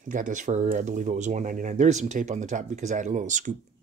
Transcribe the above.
Got this for, I believe it was $1.99. There is some tape on the top because I had a little scoop.